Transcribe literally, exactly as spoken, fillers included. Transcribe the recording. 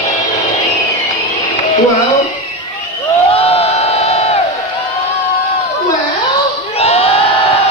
Well? Well?